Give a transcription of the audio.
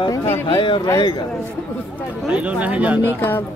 है और रहेगा। मम्मी का।